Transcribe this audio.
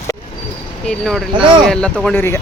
ಇಲ್ಲಿ ನೋಡ್ರಿ, ನಾವು ಎಲ್ಲ ತೊಗೊಂಡಿವ್ರಿ ಈಗ.